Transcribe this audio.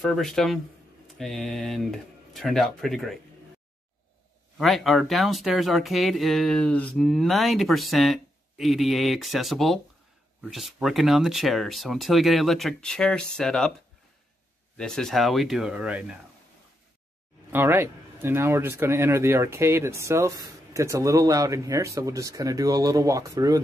Refurbished them and turned out pretty great. All right, our downstairs arcade is 90% ADA accessible. We're just working on the chairs. So until we get an electric chair set up, this is how we do it right now. All right, and now we're just going to enter the arcade itself. Gets a little loud in here, so we'll just kind of do a little walkthrough.